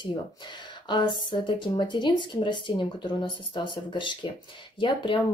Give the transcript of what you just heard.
А с таким материнским растением, которое у нас остался в горшке, я прям